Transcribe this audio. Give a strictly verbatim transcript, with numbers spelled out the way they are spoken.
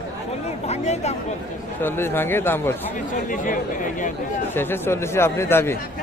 চল্লিশ ভাঙে দাম বলছে। চল্লিশ ভাঙে দাম বলছে। শেষে চল্লিশে আপনি দাবি।